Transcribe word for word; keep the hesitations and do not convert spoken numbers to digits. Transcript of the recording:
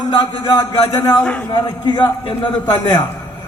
ഉണ്ടാക്കുക, ഖജനാവ് നിറയ്ക്കുക എന്നത് തന്നെയാണ്.